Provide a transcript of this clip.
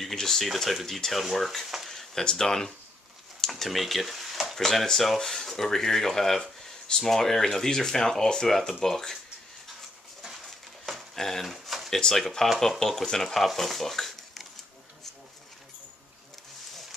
You can just see the type of detailed work that's done to make it present itself. Over here you'll have smaller areas. Now these are found all throughout the book, and it's like a pop-up book within a pop-up book.